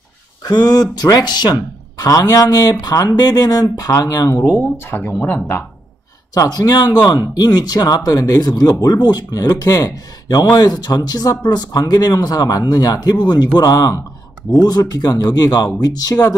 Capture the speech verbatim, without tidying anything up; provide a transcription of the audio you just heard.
그 direction, 방향에 반대되는 방향으로 작용을 한다. 자, 중요한 건 in which가 나왔다 그랬는데 여기서 우리가 뭘 보고 싶으냐. 이렇게 영어에서 전치사 플러스 관계대명사가 맞느냐. 대부분 이거랑 무엇을 비교하는, 여기가 which가.